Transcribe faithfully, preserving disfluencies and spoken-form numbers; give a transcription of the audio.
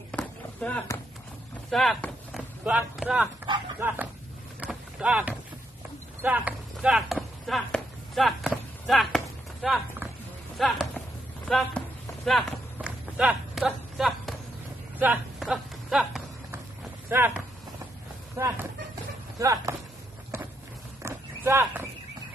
Sa. Sa. Ba. Sa. Sa. Sa. Sa. Sa. Sa. Sa. Sa. Sa. Sa. Sa. Sa. Sa. Sa. Sa. Sa. Sa. Sa. Sa. Sa. Sa. Sa.